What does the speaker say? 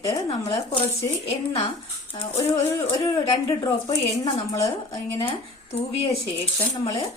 നമ്മൾ കുറച്ച് എണ്ണ, ഒരു 2 ഡ്രോപ്പ് എണ്ണ നമ്മൾ ഇങ്ങനെ തൂവിയ ശേഷം നമ്മൾ